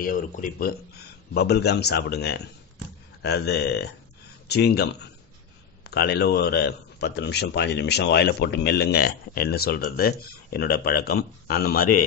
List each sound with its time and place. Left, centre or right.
0.0 s speech: left
5.9 s speech: left